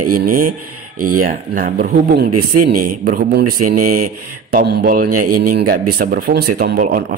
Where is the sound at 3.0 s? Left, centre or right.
Right.